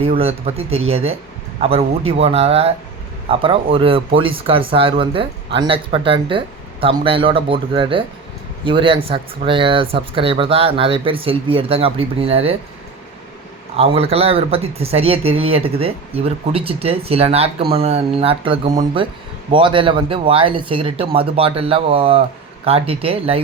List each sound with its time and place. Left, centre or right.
0.2 s speech: right
13.7 s speech: right